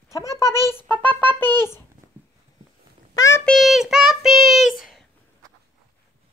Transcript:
Come on, puppies, puppies. Puppies, puppies.